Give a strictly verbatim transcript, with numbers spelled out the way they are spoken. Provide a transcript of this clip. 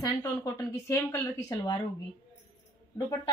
सेंटोन cotton की same colour की सलवार होगी। दुपट्टा।